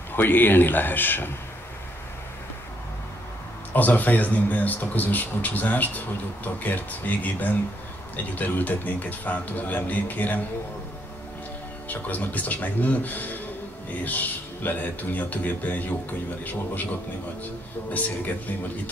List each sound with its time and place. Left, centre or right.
0.1 s a man's voice: left
3.7 s speech: left
11.9 s speech: left
17.9 s speech: left